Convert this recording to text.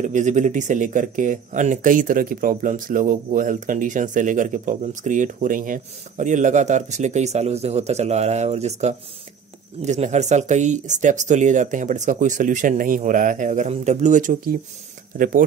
Visibility से लेकर के अन्य कई तरह की प्रॉब्लम्स, लोगों को हेल्थ कंडीशन से लेकर के प्रॉब्लम्स क्रिएट हो रही हैं और ये लगातार पिछले कई सालों से होता चला आ रहा है और जिसमें हर साल कई स्टेप्स तो लिए जाते हैं बट इसका कोई सोल्यूशन नहीं हो रहा है। अगर हम WHO की रिपोर्ट।